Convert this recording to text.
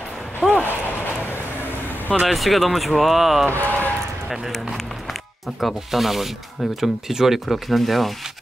날씨가 너무 좋아. 아까 먹다 남은, 이거 좀 비주얼이 그렇긴 한데요.